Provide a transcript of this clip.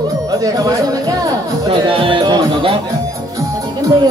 多謝各位。多謝晒卓文哥哥。多謝。